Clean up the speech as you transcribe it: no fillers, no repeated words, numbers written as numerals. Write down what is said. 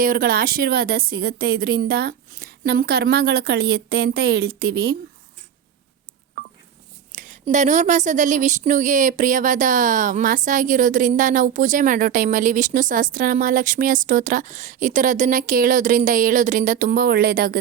ದೇವ್ರುಗಳ ಆಶೀರ್ವಾದ ಸಿಗುತ್ತೆ. ಇದರಿಂದ ನಮ್ಮ ಕರ್ಮಗಳು ಕಳೆಯುತ್ತೆ ಅಂತ ಹೇಳ್ತೀವಿ. ಧನುರ್ಮಾಸದಲ್ಲಿ ವಿಷ್ಣುಗೆ ಪ್ರಿಯವಾದ ಮಾಸ ಆಗಿರೋದ್ರಿಂದ ನಾವು ಪೂಜೆ ಮಾಡೋ ಟೈಮಲ್ಲಿ ವಿಷ್ಣು ಸಹಸ್ರನಾಮ, ಲಕ್ಷ್ಮಿಯ ಸ್ತೋತ್ರ ಈ ಥರದನ್ನು ಕೇಳೋದ್ರಿಂದ, ಹೇಳೋದ್ರಿಂದ ತುಂಬ ಒಳ್ಳೆಯದಾಗುತ್ತೆ.